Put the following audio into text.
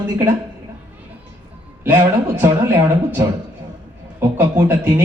ఇక్కడ? లేవడం కూర్చోవడం, లేవడం కూర్చోవడం. ఒక్క పూట తిని.